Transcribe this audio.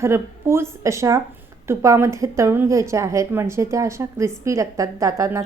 खरपूस अशा तुपामध्ये तळून घ्यायच्या आहेत, म्हणजे त्या अशा क्रिस्पी लागतात दातांना.